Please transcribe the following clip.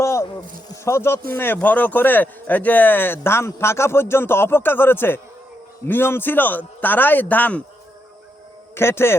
সযত্নে বড় করে এই যে ধান পাকা পর্যন্ত অপেক্ষা করেছে। নিয়ম ছিল তারাই ধান কেটে।